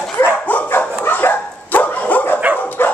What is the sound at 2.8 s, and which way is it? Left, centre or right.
Dog, left.